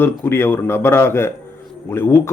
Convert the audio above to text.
ஒரு நபராக உங்களை ஊக்க.